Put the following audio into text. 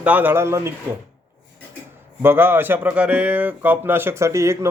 10 झाडांना निघतो. बघा, अशा प्रकारे कफनाशकसाठी एक.